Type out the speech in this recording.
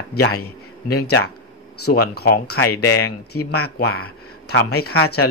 ใหญ่ เนื่องจากส่วนของไข่แดงที่มากกว่าทำให้ค่าเฉ